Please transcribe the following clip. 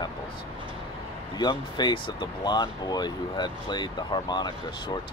Temples. The young face of the blond boy who had played the harmonica a short